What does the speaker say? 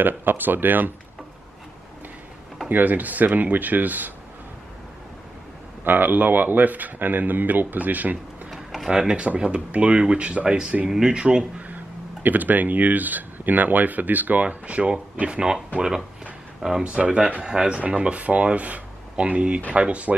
It upside down. He goes into 7, which is lower left, and then the middle position. Next up we have the blue, which is AC neutral. If it's being used in that way for this guy, sure. If not, whatever. So that has a number 5 on the cable sleeve.